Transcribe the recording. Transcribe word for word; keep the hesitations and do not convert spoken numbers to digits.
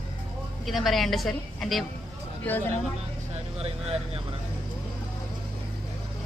എനിക്കിതാ പറയണ്ട ശരി എന്റെ വ്യൂവേഴ്സിനോട്. ഷാരു പറയുന്ന കാര്യം ഞാൻ പറയാം.